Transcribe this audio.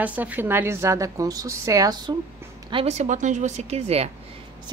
Essa finalizada com sucesso. Aí você bota onde você quiser.